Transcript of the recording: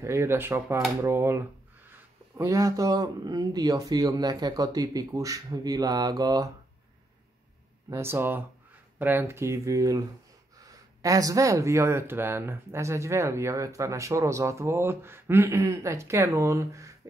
Édesapámról. Ugye hát a diafilmnek a tipikus világa, ez a rendkívül... Ez Velvia 50, ez egy Velvia 50-es sorozat volt, egy Canon.